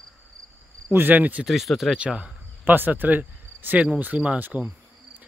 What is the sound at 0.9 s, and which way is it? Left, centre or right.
Speech, right.